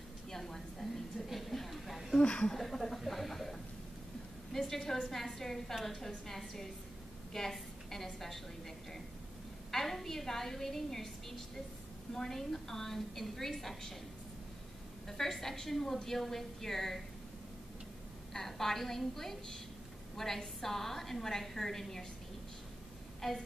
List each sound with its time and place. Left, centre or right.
0.3 s a sound: centre
2.2 s speech: left
2.5 s a sound: centre
4.5 s a woman's voice: centre
15.0 s a woman's voice: centre
18.3 s a woman's voice: centre
23.2 s a woman's voice: centre